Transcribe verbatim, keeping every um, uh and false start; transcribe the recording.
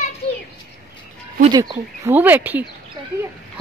वो देखो वो बैठी। बैठी है।